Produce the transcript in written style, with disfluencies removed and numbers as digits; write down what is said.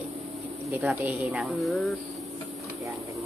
Dito natin ihinang. Yan, ganyan.